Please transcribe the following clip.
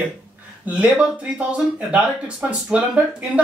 Labour 3,000, direct expense 1,200, indirect.